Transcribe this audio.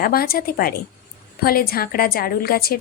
বাঁচাতে পারে। ফলে ঝাঁকড়া জারুল গাছের।